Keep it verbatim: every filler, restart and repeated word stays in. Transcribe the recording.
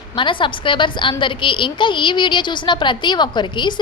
మన సబ్స్క్రైబర్స్ అందరికీ, ఇంకా ఈ వీడియో చూసిన ప్రతి ఒక్కరికి.